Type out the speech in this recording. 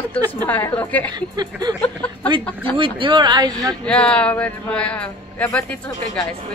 To smile, okay? With your eyes, not with Yeah, but it's okay, guys.